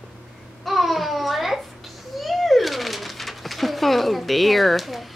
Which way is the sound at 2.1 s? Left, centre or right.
Centre.